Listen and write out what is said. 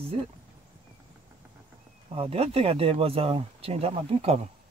This is it. The other thing I did was change out my boot cover.